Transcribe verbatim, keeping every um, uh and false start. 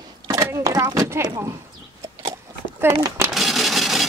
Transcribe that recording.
Then get off the table. Then.